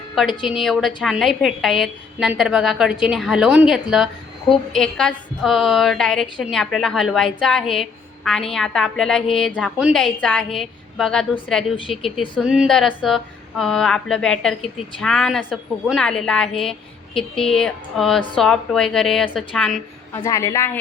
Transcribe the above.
कडचीने एवढं छान नाही फेटता येत. नंतर बघा कडचीने हलवून घेतलं. खूप एकाच डायरेक्शनने आपल्याला हलवायचं आहे आणि आता आपल्याला हे झाकून द्यायचं आहे. बघा दुसऱ्या दिवशी किती सुंदर असं आपलं बॅटर किती छान असं फुगून आलेलं आहे, किती सॉफ्ट वगैरे असं छान झालेलं आहे.